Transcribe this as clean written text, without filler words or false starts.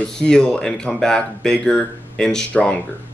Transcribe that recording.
Heal and come back bigger and stronger.